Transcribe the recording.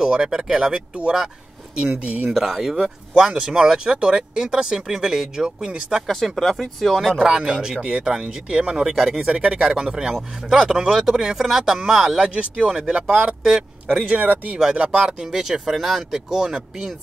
Perché la vettura in D, in drive, quando si molla l'acceleratore entra sempre in veleggio, quindi stacca sempre la frizione, tranne in GTE, ma non ricarica, inizia a ricaricare quando freniamo. Tra l'altro non ve l'ho detto prima in frenata, ma la gestione della parte rigenerativa e della parte invece frenante con pinza.